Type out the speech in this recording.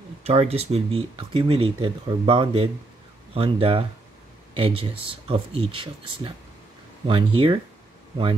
Charges will be accumulated or bounded on the edges of each of the slab. One here, one.